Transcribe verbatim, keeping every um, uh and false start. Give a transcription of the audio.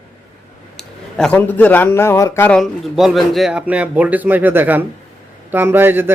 এখন যদি রান না হওয়ার কারণ বলবেন যে আপনি ভোল্টেজ মাইপে দেখান, তো আমরা এই যে।